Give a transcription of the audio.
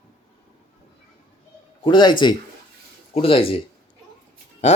कुठं जायचंय? कुठं जायचंय?